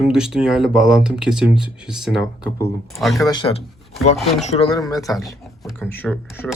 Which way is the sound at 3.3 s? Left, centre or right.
Centre.